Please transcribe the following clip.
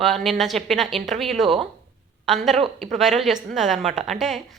నిన్న చెప్పిన ఇంటర్వ్యూలో అందరూ ఇప్పుడు వైరల్ చేస్తుంది అదనమాట. అంటే.